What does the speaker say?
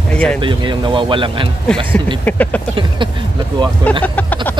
Ayan. So, ito yung iyong nawawalang ano, classmate. Nakuha ko na.